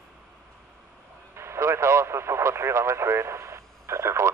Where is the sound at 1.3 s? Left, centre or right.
Right.